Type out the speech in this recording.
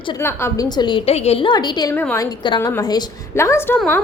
அப்படின்னு சொல்லிட்டு எல்லா டீட்டெயிலுமே வாங்கிக்கிறாங்க மகேஷ். லாஸ்ட்டாக.